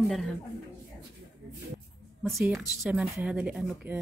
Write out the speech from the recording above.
درهم. ما سيقتش الثمن في هذا لأنه.